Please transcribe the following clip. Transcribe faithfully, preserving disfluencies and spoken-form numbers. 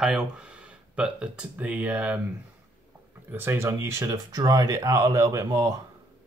Pale, but the the um, the Saison yeast should have dried it out a little bit more.